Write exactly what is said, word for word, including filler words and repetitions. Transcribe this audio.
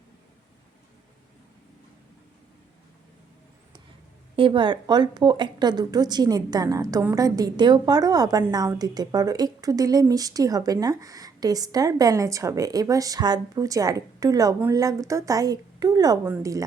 এবার অল্প একটা দুটো চিনির দানা, তোমরা দিতেও পারো আবার নাও দিতে পারো, একটু দিলে মিষ্টি হবে না, টেস্টটার ব্যালেন্স হবে। এবার স্বাদ বুঝে আর একটু লবণ লাগতো, তাই একটু লবণ দিলাম।